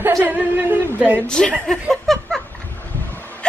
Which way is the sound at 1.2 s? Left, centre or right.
Centre.